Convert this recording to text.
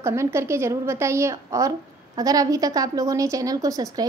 Comment करके ज़रूर बताइए। और अगर अभी तक आप लोगों ने चैनल को सब्सक्राइब